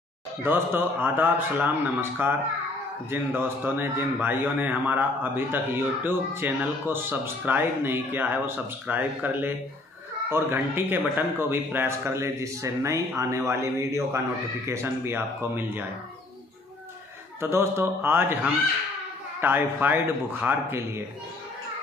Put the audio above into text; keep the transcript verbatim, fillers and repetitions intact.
दोस्तों आदाब, सलाम, नमस्कार। जिन दोस्तों ने, जिन भाइयों ने हमारा अभी तक यूट्यूब चैनल को सब्सक्राइब नहीं किया है वो सब्सक्राइब कर ले और घंटी के बटन को भी प्रेस कर ले, जिससे नई आने वाली वीडियो का नोटिफिकेशन भी आपको मिल जाए। तो दोस्तों आज हम टाइफाइड बुखार के लिए।